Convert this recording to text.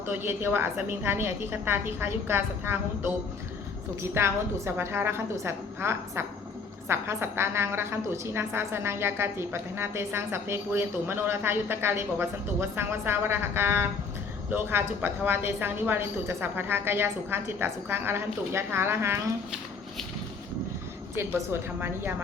Hontu ye devā asmiṃ ṭhāne adhigatā dīghāyukā sadā hontu sukhitā hontu sabbadā rakkhantu sabbasattānaṃ rakkhantu jinasāsanaṃ. Yā kāci patthanā tesaṃ sabbe pūrentu manorathā yuttakāle pavassantu vassaṃ vassā valāhakā. Rogā cupaddavā tesaṃ nivārentu ca sabbadā kāyasukhaṃ cittasukhaṃ arahantu yathārahaṃ. 7 บทสวด Dhammaniyāma